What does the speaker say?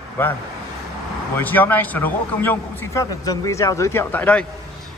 Vâng. Buổi chiều hôm nay Sở Đồ Gỗ Công Nhung cũng xin phép được dừng video giới thiệu tại đây.